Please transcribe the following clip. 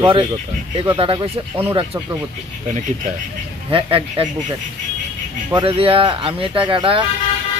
পরে এই কথাটা কইছে অনুরাগ চক্রবর্তী। হ্যাঁ, এক বুকেট। পরে দিয়া আমি এই টাকাটা।